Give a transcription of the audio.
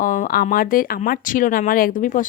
আমার ছিল না, আমার একদমই পছন্দ।